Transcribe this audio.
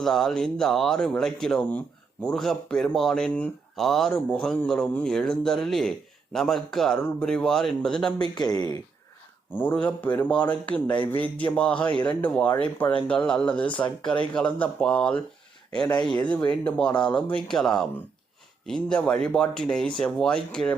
இந்த 6 விளக்கிலும் முருகப்பெருமானின் 6 முகங்களும் எழுந்தருளி நமக்கு அருள் புரிவார் என்பது நம்பிக்கை. முருகப்பெருமானுக்கு நைவேத்தியமாக 2 வாழைப்பழங்கள் அல்லது சர்க்கரை கலந்த பால் என எது வேண்டுமானாலும் வைக்கலாம். இந்த வழிபாட்டினை செவ்வாய்க்கிழமை.